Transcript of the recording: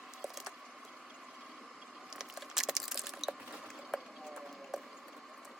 (no speech)